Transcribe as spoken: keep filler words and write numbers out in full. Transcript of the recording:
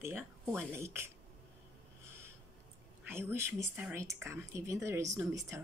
There who are like, "I wish Mister Right come," even though there is no Mister.